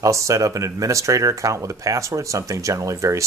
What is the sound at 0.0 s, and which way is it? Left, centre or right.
Speech, right.